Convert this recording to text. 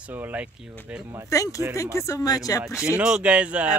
So like you very much. Thank you so much. I appreciate. You know, guys.